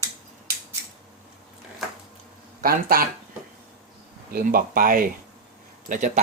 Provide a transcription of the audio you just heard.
การตัด ลืมบอกไป เราจะตัด